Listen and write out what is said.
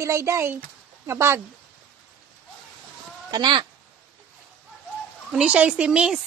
Layday nga bag. Kana. Muni siya si Miss.